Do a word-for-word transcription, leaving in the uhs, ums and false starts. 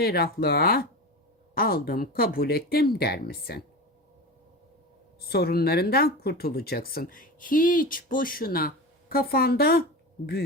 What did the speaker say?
Ferahlığa aldım, kabul ettim der misin? Sorunlarından kurtulacaksın. Hiç boşuna kafanda büyük.